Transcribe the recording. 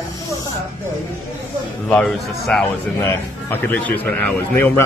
Loads of sours in there. I could literally spend hours. Neon Rat.